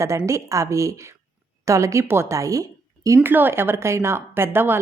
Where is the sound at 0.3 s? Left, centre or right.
Right.